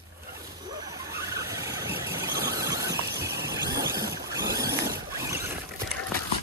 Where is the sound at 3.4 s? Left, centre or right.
Centre.